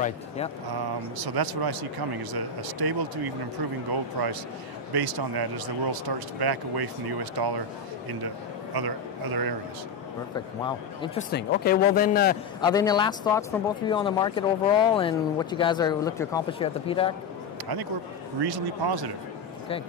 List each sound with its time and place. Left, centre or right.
1.1 s speech: right
4.2 s speech: right
8.7 s speech: right
10.3 s speech: centre
18.4 s speech: right